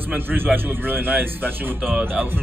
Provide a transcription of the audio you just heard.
Cement 3s will actually look really nice, especially with the elephant.